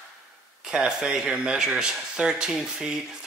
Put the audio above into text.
Cafe here measures 13 feet,